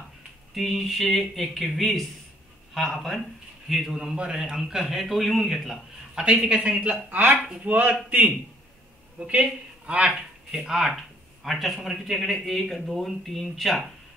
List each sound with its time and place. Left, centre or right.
0.6 s a man's voice: centre
6.1 s speech: centre
7.1 s speech: right
9.2 s speech: right
10.5 s a man's voice: centre